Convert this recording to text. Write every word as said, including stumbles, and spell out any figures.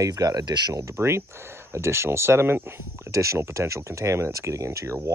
You've got additional debris, additional sediment, additional potential contaminants getting into your water.